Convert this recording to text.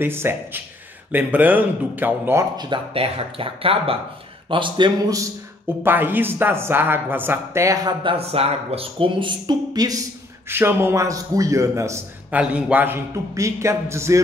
7. Lembrando que ao norte da terra que acaba, nós temos o país das águas, a terra das águas, como os tupis chamam as Guianas. Na linguagem tupi quer dizer